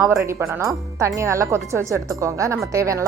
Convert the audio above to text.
மாவு ரெடி பண்ணணும். தண்ணியை நல்லா கொதிச்சு வச்சு எடுத்துக்கோங்க. நம்ம தேவையான.